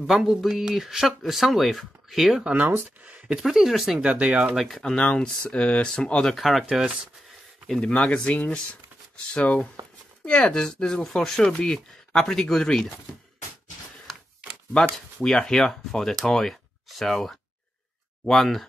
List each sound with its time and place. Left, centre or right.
0.0 s speech: centre
2.5 s speech: right
3.3 s speech: centre
4.0 s speech: right
4.7 s speech: centre
6.3 s speech: centre
6.6 s speech: centre
7.8 s speech: centre
14.7 s speech: centre